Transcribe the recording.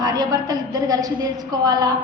భార్యాభర్తలు ఇద్దరు కలిసి తెలుసుకోవాలా.